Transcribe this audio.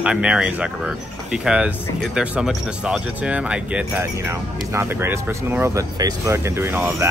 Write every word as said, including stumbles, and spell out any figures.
I'm marrying Zuckerberg because there's so much nostalgia to him. I get that, you know, he's not the greatest person in the world, but Facebook and doing all of that.